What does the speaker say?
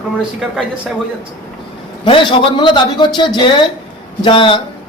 আক্রমণের শিকার কাইজার সাহেব হয়ে যাচ্ছে। ভাইয়া, শওকত মোল্লা দাবি করছে যে যা